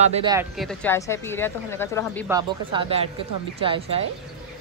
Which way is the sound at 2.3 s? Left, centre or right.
Centre.